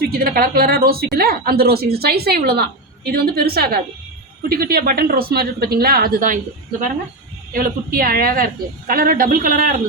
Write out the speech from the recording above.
விற்கிதுல, colour கலராக rose விற்கிதுல, அந்த rose. இது சைஸே இவ்வளோ தான். இது வந்து பெருசாகாது. குட்டி குட்டியாக பட்டன் ரோஸ் மாதிரி இருக்குது பார்த்தீங்களா, அதுதான் இது. இது பாருங்கள், எவ்வளோ குட்டியாக அழகாக இருக்குது. கலராக டபுள் கலராக இருந்தது.